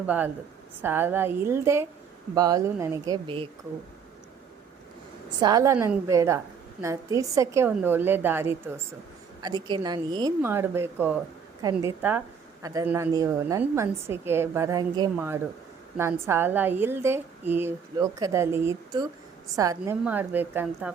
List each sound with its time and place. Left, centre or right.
0.0 s a woman's voice: centre
3.2 s a woman's voice: right
5.4 s a woman's voice: centre